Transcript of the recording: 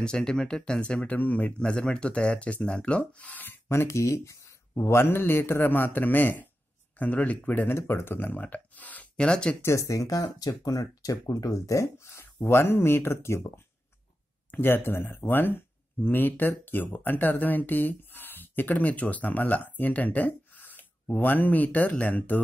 Centimetre 10 centimetre మెజర్మెంట్తో తయారు చేసిన దాంట్లో మనకి 1 లీటర్ మాత్రమే అందులో లిక్విడ్ అనేది పడుతుందన్నమాట. ఇలా చెక్ చేస్తే ఇంకా చెప్పుకుంటూ వెళ్తే 1 మీటర్ క్యూబ్, జాగ్రత్త వినాలి. 1 మీటర్ క్యూబ్ అంటే అర్థం ఏంటి? ఇక్కడ మీరు చూస్తాం మళ్ళా ఏంటంటే 1 మీటర్ లెంత్.